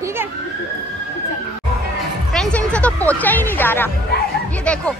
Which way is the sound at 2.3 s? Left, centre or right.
Centre.